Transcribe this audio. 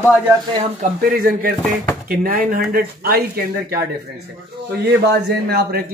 अब आ जाते हैं हम कंपैरिजन करते हैं कि 900i के अंदर क्या डिफरेंस है। तो ये बात जहन में आप रख।